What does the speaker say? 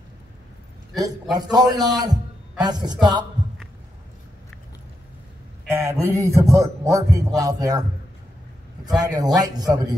What's going on has to stop, and we need to put more people out there to try to enlighten some of these.